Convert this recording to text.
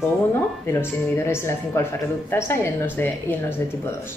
1, de los inhibidores de la 5-alfa reductasa y en los de tipo 2.